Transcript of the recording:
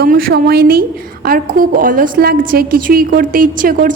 সময় নেই আর খুব অলস লাগছে, কিছুই করতে ইচ্ছে করছে।